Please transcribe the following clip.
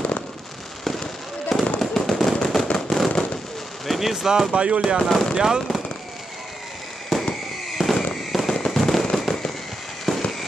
Veniți la Alba Iulia în Ardeal.